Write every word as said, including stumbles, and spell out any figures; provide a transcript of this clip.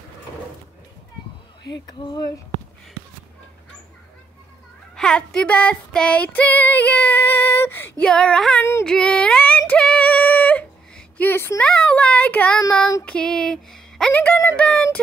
Oh my god. Happy birthday to you. You're a hundred and two. You smell like a monkey, and you're gonna burn.